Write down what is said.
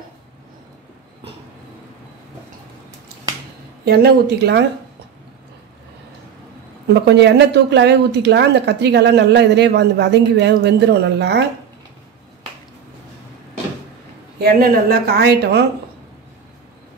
எண்ணெய் ஊற்றிக்கலாம். நம்ம கொஞ்சம் எண்ணெய் தூக்கலாவே ஊற்றிக்கலாம். அந்த கத்திரிக்காயெலாம் நல்லா இதிலே வந்து வதங்கி வெந்துடும். நல்லா எண்ணெய் நல்லா காயட்டும்.